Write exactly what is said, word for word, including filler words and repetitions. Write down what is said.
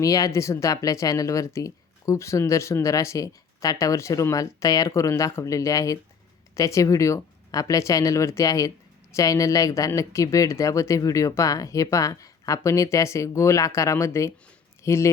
मी याआधीसुद्धा आपल्या चॅनलवरती खूप सुंदर सुंदर असे ताटावरचे रुमाल तयार करून दाखवलेले आहेत. त्याचे व्हिडिओ आपल्या चॅनलवरती आहेत. चॅनलला एकदा नक्की भेट द्या व ते व्हिडिओ पहा. हे पहा, आपण येथे असे गोल आकारामध्ये ही.